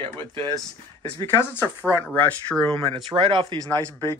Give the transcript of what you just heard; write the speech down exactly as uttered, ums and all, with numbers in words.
With this is because it's a front restroom and it's right off these nice big